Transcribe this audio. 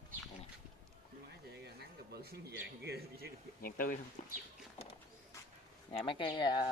Đây nè. Vàng tươi luôn. Nè mấy cái.